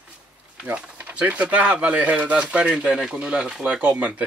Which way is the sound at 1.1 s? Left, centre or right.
Right.